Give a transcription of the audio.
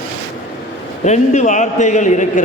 ரெண்டு வார்த்தைகள் இருக்கிறது.